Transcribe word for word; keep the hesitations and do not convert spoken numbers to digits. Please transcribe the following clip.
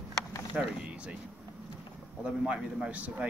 Very easy. Although we might be the most surveyed.